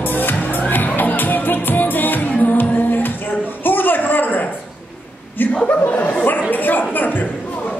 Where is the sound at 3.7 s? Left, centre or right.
Left.